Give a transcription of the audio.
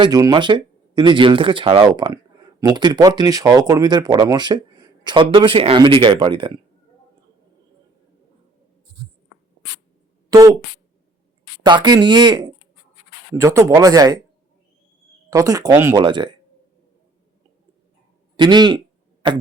June মাসে তিনি jail থেকে ছাড়াও পান। মুক্তির পর তিনি সহকর্মীদের পরামর্শে ছদ্মবেশে আমেরিকায় পাড়ি দেন। তো তাকে নিয়ে যত বলা যায় ততই কম বলা যায়। তিনি এক